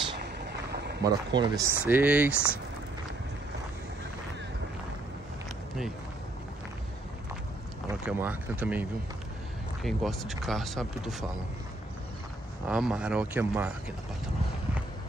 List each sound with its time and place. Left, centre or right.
0.2 s vehicle: right
1.0 s speech: centre
8.1 s speech: centre
9.8 s speech: centre
12.6 s speech: centre